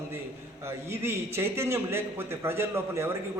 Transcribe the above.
ఉంది. ఇది చైతన్యం లేకపోతే ప్రజల లోపల ఎవరికి.